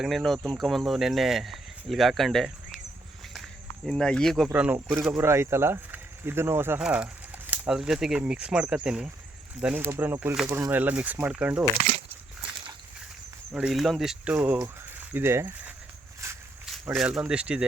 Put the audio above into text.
ಸಗಣಿನೂ ತುಂಬ್ಕೊಂಬಂದು ನಿನ್ನೆ ಇಲ್ಲಿಗೆ ಹಾಕೊಂಡೆ. ಇನ್ನು ಈ ಗೊಬ್ಬರನು, ಕುರಿ ಗೊಬ್ಬರ ಐತಲ್ಲ, ಇದನ್ನು ಸಹ ಅದ್ರ ಜೊತೆಗೆ ಮಿಕ್ಸ್ ಮಾಡ್ಕೊತೀನಿ. ದನಿ ಗೊಬ್ಬರನು ಕುರಿ ಗೊಬ್ಬರನು ಎಲ್ಲ ಮಿಕ್ಸ್ ಮಾಡ್ಕೊಂಡು ನೋಡಿ, ಇಲ್ಲೊಂದಿಷ್ಟು ಇದೆ ನೋಡಿ, ಅಲ್ಲೊಂದಿಷ್ಟಿದೆ.